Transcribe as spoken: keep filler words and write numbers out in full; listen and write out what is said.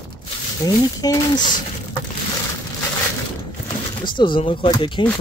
Candy canes? This doesn't look like it came from.